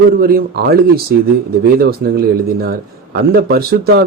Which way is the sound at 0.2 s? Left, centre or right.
Right.